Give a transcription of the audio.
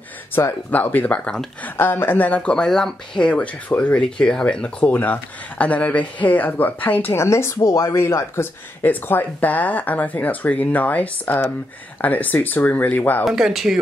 So that'll be the background. And then I've got my lamp here, which I thought was really cute. I have it in the corner. And then over here, I've got a painting. And this wall I really like because it's quite bare, and I think that's really nice. And it suits the room really well. I'm going to